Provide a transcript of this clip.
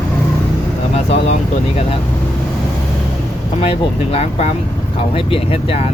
เรามาซ้อร่องตัวนี้กันครับ ทำไมผมถึงล้างปั๊มเขาให้เปลี่ยนแค่จาน